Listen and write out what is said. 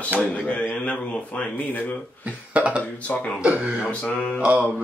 Shit, nigga, ain't never gonna flame me, nigga. What you talking about? You know what I'm saying? Oh,